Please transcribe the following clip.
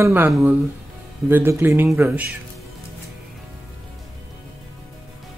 Manual with the cleaning brush.